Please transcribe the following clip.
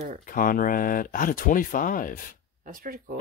Conrad out of 25. That's pretty cool.